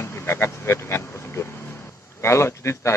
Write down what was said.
Tindakan sesuai dengan prosedur. Kalau jenis